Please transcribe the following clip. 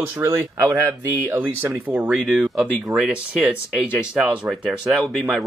Really, I would have the Elite 74 redo of the Greatest Hits AJ Styles right there. So that would be my